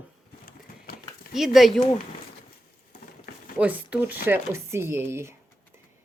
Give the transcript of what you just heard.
І даю ось тут ще ось цієї.